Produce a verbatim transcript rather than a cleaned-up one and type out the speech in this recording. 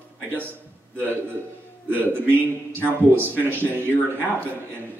I guess the, the, the, the main temple was finished in a year and a half, and, and,